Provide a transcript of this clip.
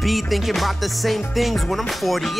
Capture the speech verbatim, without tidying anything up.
Be thinking about the same things when I'm forty.